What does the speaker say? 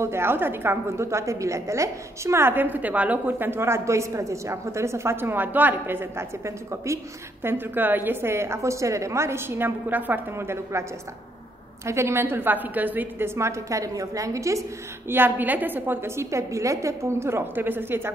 Out, adică am vândut toate biletele și mai avem câteva locuri pentru ora 12. Am hotărât să facem o a doua reprezentație pentru copii, pentru că a fost cerere mare și ne-am bucurat foarte mult de lucrul acesta. Evenimentul va fi găzduit de Smart Academy of Languages, iar bilete se pot găsi pe bilete.ro. Trebuie să scrieți.